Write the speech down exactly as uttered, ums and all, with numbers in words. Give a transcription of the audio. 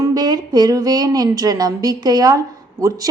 பெரும்பேர் பெறுவேனென்ற நம்பிக்கையால்.